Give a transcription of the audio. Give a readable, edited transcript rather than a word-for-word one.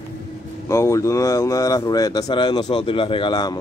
No, bulto, una de las ruletas, esa era de nosotros y la regalamos.